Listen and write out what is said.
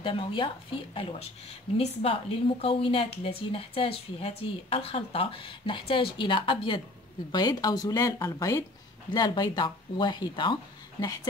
الدموية في الوجه. بالنسبة للمكونات التي نحتاج في هذه الخلطة، نحتاج إلى أبيض البيض أو زلال البيض، زلال بيضة واحدة. نحتاج.